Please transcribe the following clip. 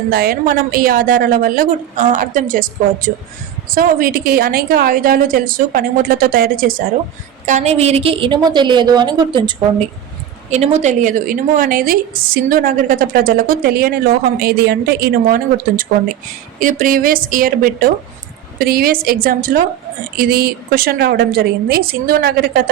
చెందాయని మనం ఈ ఆధారాల వల్ల అర్థం చేసుకోవచ్చు. సో వీటికి అనేక ఆయుధాలు తెలుసు, పనిముట్లతో తయారు చేశారు. కానీ వీరికి ఇనుము తెలియదు అని గుర్తుంచుకోండి. ఇనుము తెలియదు. ఇనుము అనేది సింధు నాగరికత ప్రజలకు తెలియని లోహం ఏది అంటే ఇనుము అని గుర్తుంచుకోండి. ఇది previous year bit, previous ఎగ్జామ్స్లో ఇది క్వశ్చన్ రావడం జరిగింది. సింధు నాగరికత.